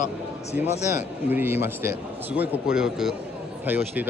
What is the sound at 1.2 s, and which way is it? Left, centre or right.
A man's voice, centre.